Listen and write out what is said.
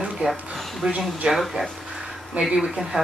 Gap, bridging the gender gap. Maybe we can have.